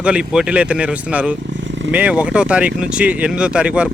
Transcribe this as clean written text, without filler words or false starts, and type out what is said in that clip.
ఈ పోటీలు అయితే నిర్వహిస్తున్నారు. మే 1వ తారీఖు నుంచి 8వ తారీఖు వరకు.